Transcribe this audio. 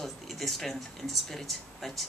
The strength and the spirit that.